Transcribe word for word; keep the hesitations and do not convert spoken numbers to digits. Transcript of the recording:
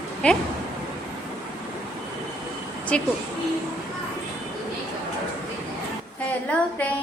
હે ચીકુ. Hello.